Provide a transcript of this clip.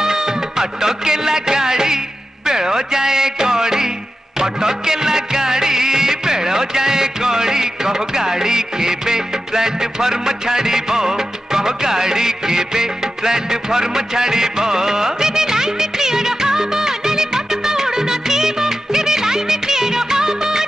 ଅଟକେଲା ଗାଡ଼ି ବେଳ ଯାଏ ଗଡ଼ି, ଅଟକେଲା ଗାଡ଼ି ବେଳ ଯାଏ ଗଡ଼ି, କହ ଗାଡ଼ି କେବେ ପ୍ଲାଟଫର୍ମ ଛାଡ଼ିବ, କହ ଗାଡ଼ି କେବେ ପ୍ଲାଟଫର୍ମ ଛାଡ଼ିବ। ଯେବେ ଲାଇନ କ୍ଲିୟର ହବ, ନାଲି ପତାକା ଉଡୁନଥିବ, ଯେବେ ଲାଇନ କ୍ଲିୟର ହବ।